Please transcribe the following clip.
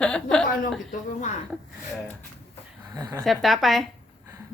นกเอานกติดตัวลงมา เออ แสบตาไป